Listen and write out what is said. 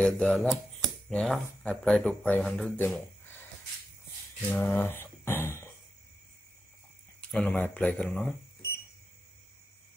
දාලා මෙයා apply to 500 දෙමු. ඔන්න මම ඇප්ලයි කරනවා.